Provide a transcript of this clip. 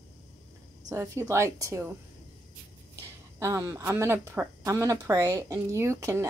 So if you'd like to, I'm gonna pray, and you can